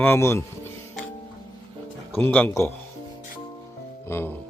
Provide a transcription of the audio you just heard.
광화문 금강고.